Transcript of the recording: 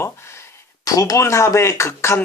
부분합의 극한.